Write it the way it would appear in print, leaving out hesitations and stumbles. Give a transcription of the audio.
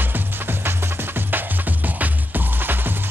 (no speech)